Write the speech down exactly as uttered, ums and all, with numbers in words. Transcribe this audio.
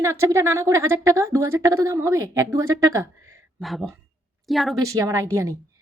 নাকছাবিটা নানা করে হাজার টাকা, দু হাজার টাকা তো দাম হবে, এক দু হাজার টাকা ভাবো, কি আরও বেশি, আমার আইডিয়া নেই।